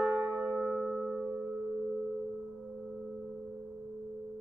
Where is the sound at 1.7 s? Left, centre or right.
Centre.